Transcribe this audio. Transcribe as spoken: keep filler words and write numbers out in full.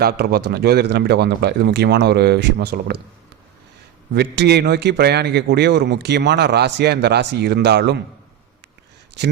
Doctor பார்த்தணும். ஜோதிடத்தை நம்பிட்டு உட்காந்துக்கூடாது. இது முக்கியமான ஒரு விஷயமா சொல்லப்படுது. வெற்றியை நோக்கி பிரயாணிக்கக்கூடிய ஒரு முக்கியமான ராசியாக இந்த ராசி இருந்தாலும்.